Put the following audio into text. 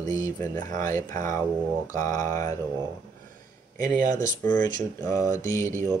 Believe in the higher power or God or any other spiritual deity or